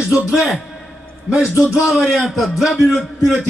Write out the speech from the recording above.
Между два варианта, две бюлетина.